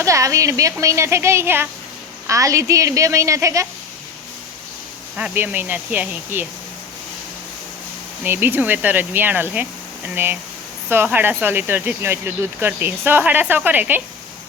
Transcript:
આવી એને 2 મહિના થઈ ગઈ છે. આ લીધી એને 2 મહિના થઈ ગયા. હા, 2 મહિના થયા હે કીએ. ને બીજું વેતર જ વ્યાણલ હે અને 100 150 લીટર જેટલું એટલું દૂધ કરતી હે. 100 150 કરે કઈ.